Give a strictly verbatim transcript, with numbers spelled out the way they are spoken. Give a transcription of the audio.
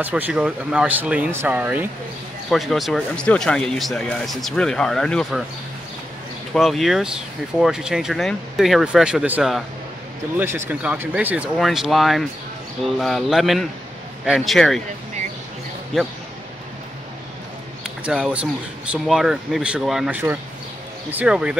That's where she goes. Marceline, sorry. Before she goes to work. I'm still trying to get used to that, guys. It's really hard. I knew her for twelve years before she changed her name. Sitting here refreshed with this uh, delicious concoction. Basically, it's orange, lime, uh, lemon, and cherry. Yep. It's uh, with some some water, maybe sugar water, I'm not sure. You see her over there.